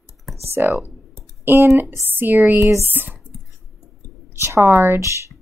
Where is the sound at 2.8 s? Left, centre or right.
Right.